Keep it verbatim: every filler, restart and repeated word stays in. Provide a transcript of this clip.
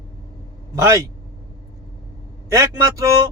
ভাই, একমাত্র।